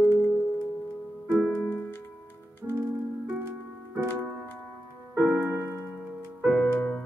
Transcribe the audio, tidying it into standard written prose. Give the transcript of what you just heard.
(no speech)